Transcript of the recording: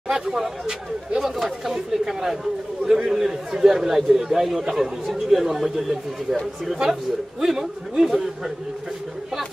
Wàcc, xoolal, yow nga wàcc, camoufler caméra bi, nga wiir ne. Si verre bi laay jëlee, gars yi ñoo taxaw nii, su jugee noonu ma jël leen fii ci verre bi, si rétroviseur bi. Wuy ma, wuy ma. Place.